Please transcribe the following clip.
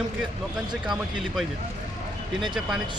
नेमके लोकांची कामं केली पाहिजेत. पिण्याच्या पाण्याची.